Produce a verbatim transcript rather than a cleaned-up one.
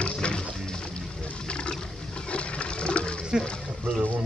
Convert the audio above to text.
Let.